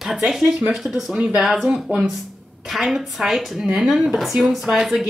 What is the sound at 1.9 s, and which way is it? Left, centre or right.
Speech, right.